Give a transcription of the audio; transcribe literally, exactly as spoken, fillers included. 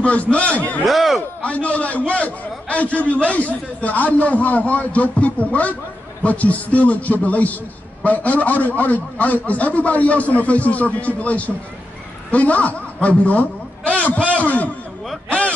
Verse nine. No. I know thy works and tribulation. That I know how hard your people work, but you're still in tribulation. Right? Are, are, are, are, is everybody else on the face of the earth in tribulation? They not. Right, read on. And poverty. And